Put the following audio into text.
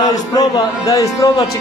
Da isproba.